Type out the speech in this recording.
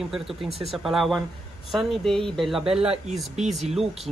In Puerto Princesa, Palawan. Sunny day, Bella Bella is busy looking.